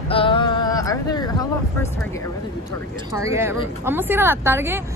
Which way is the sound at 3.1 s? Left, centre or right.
Centre.